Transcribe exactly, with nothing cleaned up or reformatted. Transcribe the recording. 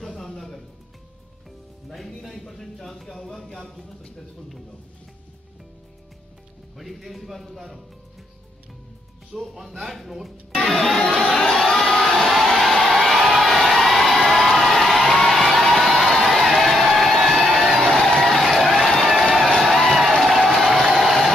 का सामना करना, निन्यानवे परसेंट चांस क्या होगा कि आप उसमें सक्सेसफुल हो जाओगे। बड़ी क्लियर सी बात बता रहा हूं। So on that note.